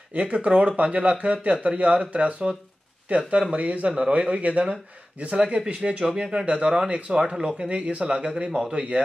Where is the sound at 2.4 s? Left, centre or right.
Right.